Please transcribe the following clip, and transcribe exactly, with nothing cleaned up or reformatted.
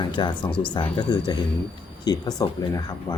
ห่างจากสองสุสานก็คือจะเห็นหีบพระศพเลยนะครับวาง